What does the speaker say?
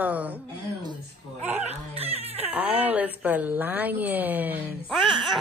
L is for lion. L is for lion.